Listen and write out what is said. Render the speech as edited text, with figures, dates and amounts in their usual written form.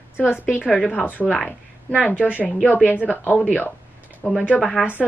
这个 speaker 就跑出来，那你就选右边这个 audio，我们就把它设。